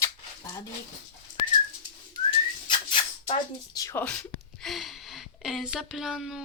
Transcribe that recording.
Buddy. Buddy, cicho. Zaplanuj.